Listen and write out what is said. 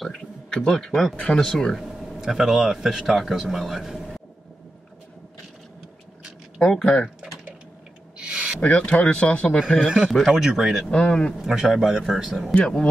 Actually, good luck. Wow, connoisseur. I've had a lot of fish tacos in my life. Okay. I got tartar sauce on my pants. But, how would you rate it? Or should I bite it first? Then we'll... Yeah,